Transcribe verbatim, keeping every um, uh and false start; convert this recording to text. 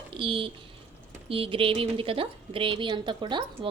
ఈ ఈ గ్రేవీ ఉంది కదా, గ్రేవీ అంతా కూడా.